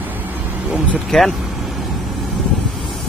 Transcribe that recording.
อุ้มสุดแขน